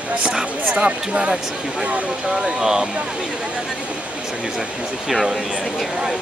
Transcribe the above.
Stop, stop, do not execute him. So he was a hero in the end.